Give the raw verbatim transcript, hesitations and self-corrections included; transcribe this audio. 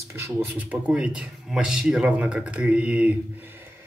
Спешу вас успокоить, мощи, равно как и.